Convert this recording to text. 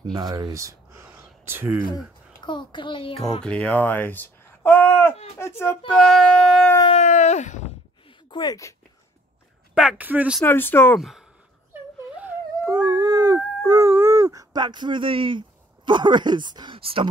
Nose. Two goggly eyes. Ah, it's a bear! Quick! Back through the snowstorm! Ooh, ooh, back through the forest. Stumble.